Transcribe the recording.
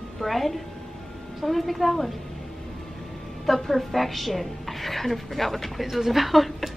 Bread. So I'm gonna pick that one. The perfection. I kind of forgot what the quiz was about.